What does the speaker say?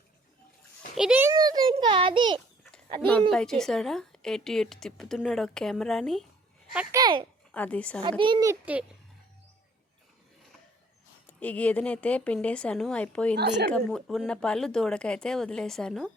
ఇదేంటి ఇంకా అది? మా అబ్బాయి చూసాడా ఎటు ఎటు తిప్పుతున్నాడు కెమెరాని. అక్క. అది సంగతి. అది నిత్తి. ఈ గేదెనైతే పిండేశాను, అయిపోయింది. ఇంకా ఉన్న పాలు దూడకైతే వదిలేశాను.